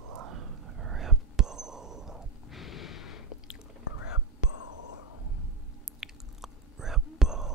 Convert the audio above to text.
Ripple, ripple, ripple.